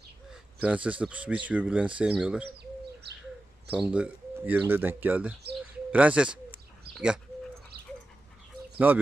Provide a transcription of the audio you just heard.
Prensesle Pusbi hiç birbirlerini sevmiyorlar. Tam da yerinde denk geldi. Prenses gel. Ne yapıyorsun?